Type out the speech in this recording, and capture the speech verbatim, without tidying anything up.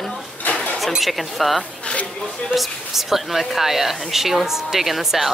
Some chicken pho. We're splitting with Kaya, and she was digging the salad.